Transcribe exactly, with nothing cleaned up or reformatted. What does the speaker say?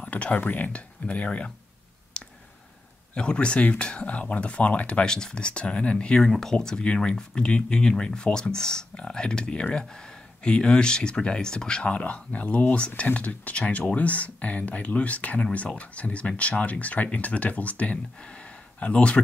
to Trobriand in that area. Now, Hood received uh, one of the final activations for this turn, and hearing reports of Union, Union reinforcements uh, heading to the area, he urged his brigades to push harder. Now, Laws attempted to change orders, and a loose cannon result sent his men charging straight into the Devil's Den. Uh, Laws'